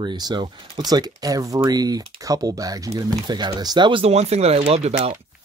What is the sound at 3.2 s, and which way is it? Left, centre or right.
Speech, right.